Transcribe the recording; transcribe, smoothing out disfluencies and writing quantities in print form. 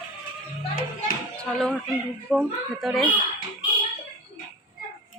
চলো এখন ঢুকবো ভেতরে।